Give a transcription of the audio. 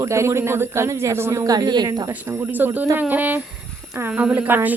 കൂടി കൊടുക്കാന്ന് വിചാരിച്ചു ഞാൻ ഓടി വന്ന് രണ്ട് കഷ്ണം കൂടി കൊടുത്തപ്പോൾ അങ്ങനെ അവൾ.